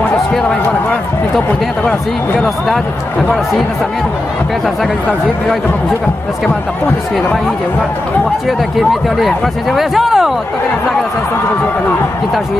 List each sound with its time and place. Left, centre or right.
1.9 s speech: centre
8.5 s speech: centre